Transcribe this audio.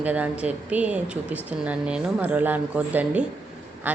కదా అని చెప్పి చూపిస్తున్నాను నేను, మరోలా అనుకోద్దండి.